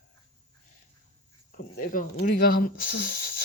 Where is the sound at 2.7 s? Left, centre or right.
Left.